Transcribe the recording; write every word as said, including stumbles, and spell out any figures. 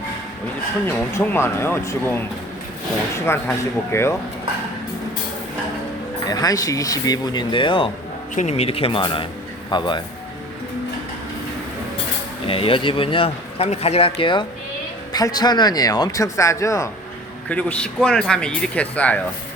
어, 이 집 손님 엄청 많아요. 지금 어, 시간 다시 볼게요. 네, 한 시 이십이 분인데요. 손님 이렇게 많아요. 봐봐요. 예, 이 집은요. 사장님 가져갈게요. 팔천 원이에요. 엄청 싸죠? 그리고 식권을 사면 이렇게 싸요.